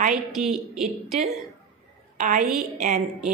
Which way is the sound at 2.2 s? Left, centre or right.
Right.